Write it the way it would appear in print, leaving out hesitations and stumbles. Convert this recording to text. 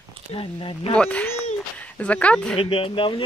Вот. Закат.